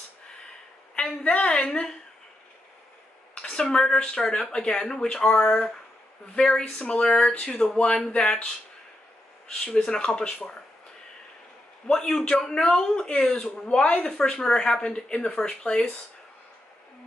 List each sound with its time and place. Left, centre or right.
0.9 s a woman's voice: left
3.4 s a man's voice: centre
9.8 s a man's voice: centre
11.9 s a man's voice: centre
13.3 s a man's voice: centre